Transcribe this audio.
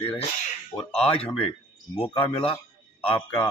रहे और आज हमें मौका मिला आपका।